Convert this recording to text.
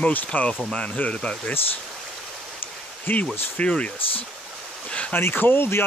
Most powerful man heard about this, he was furious, and he called the